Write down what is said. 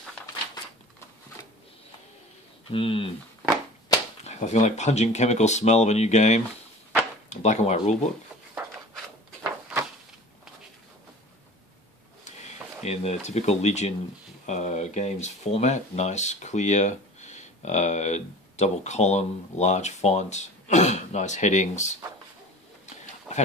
I feel like pungent chemical smell of a new game. A black and white rulebook. In the typical Legion Games format, nice, clear, double column, large font, nice headings. I've had